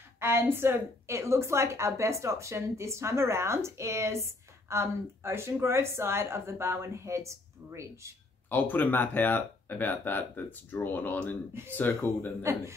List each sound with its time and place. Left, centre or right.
0.2 s a woman's voice: right
8.5 s speech: left